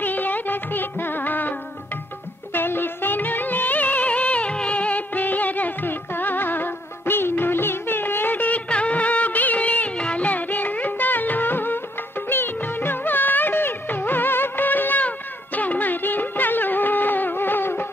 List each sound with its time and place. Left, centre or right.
0.0 s music: left
2.5 s music: left
8.6 s music of bollywood: left
12.3 s music: left